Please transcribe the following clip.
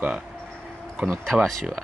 か、このたわしは。